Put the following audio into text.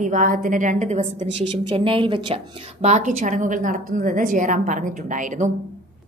വിവാഹത്തിന് 2 ദിവസത്തിനു ശേഷം ചെന്നൈയിൽ വെച്ച് ബാക്കി ചടങ്ങുകൾ നടത്തുന്നതെന്ന് ജയറാം പറഞ്ഞിട്ടുണ്ടായിരുന്നു.